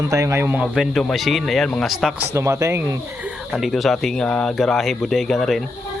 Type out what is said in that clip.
Tayo ngayong mga vendo machine. Ayan, mga stocks dumating. Andito sa ating garahe, bodega na rin.